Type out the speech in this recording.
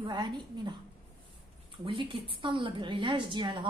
يعاني منها واللي كيتطلب العلاج ديالها.